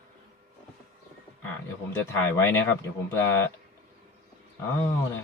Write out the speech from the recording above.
เดี๋ยวผมจะถ่ายไว้นะครับ เดี๋ยวผมจะ อ้าวนะ